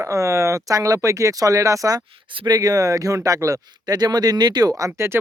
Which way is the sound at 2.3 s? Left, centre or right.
Right.